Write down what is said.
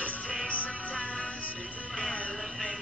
Take some time to elevate.